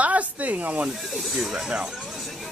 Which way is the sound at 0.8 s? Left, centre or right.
Centre.